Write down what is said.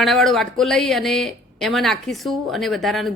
દાણાવાળો વાટકો લઈ અને એમાં નાખીશું અને વધારાનું.